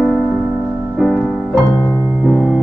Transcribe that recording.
(no speech)